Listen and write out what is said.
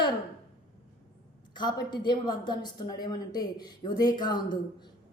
కాబట్టి దేవుడు వాగ్దానం ఇస్తున్నాడు ఏమనంటే, ఉదయకాలందు.